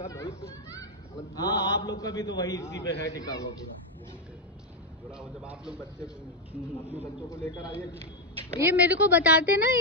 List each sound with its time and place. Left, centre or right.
0.0 s children playing: centre
1.3 s a man's voice: centre
2.7 s a man's voice: left
3.1 s a man's voice: centre
5.1 s a man's voice: centre
7.2 s a man's voice: centre
8.5 s a woman's voice: centre